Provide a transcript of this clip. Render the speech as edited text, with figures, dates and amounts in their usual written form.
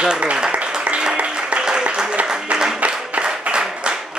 Giarrone.